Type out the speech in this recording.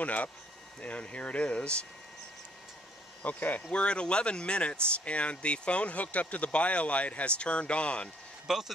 Up, and here it is. Okay, we're at 11 minutes and the phone hooked up to the BioLite has turned on. Both of